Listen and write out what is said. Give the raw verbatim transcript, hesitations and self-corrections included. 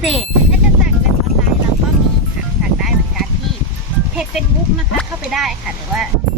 ษตรถ้าจะสั่งแบบออนไลน์เราก็มีค่ะ สั่งได้เหมือนกันที่เพจเฟซบุ๊กนะคะ เข้าไปได้ค่ะ หรือว่า